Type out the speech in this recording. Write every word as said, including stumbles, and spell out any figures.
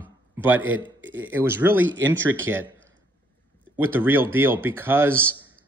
But it, it was really intricate with the real deal because